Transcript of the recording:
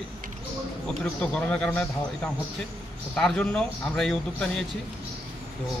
অতিরিক্ত গরমের কারণে এটা হচ্ছে, তো তার জন্য আমরা এই উদ্যোগটা নিয়েছি। তো।